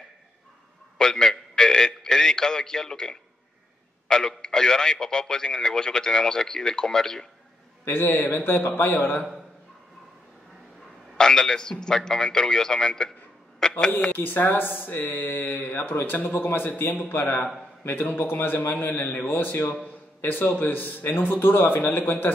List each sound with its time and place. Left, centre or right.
0.9 s a sound: centre
4.1 s speech: centre
7.8 s speech: left
11.1 s a man's voice: centre
14.1 s a man's voice: left
20.2 s speech: left